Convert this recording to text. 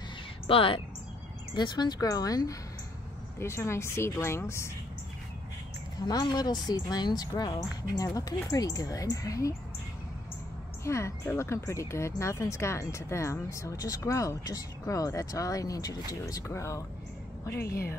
But this one's growing. These are my seedlings. Come on, little seedlings, grow. I mean, they're looking pretty good, right? Yeah, they're looking pretty good. Nothing's gotten to them, so just grow, just grow. That's all I need you to do is grow. What are you?